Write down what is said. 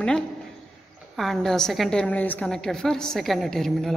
And second terminal is connected for second terminal.